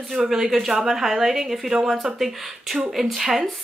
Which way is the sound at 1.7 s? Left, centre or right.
Centre.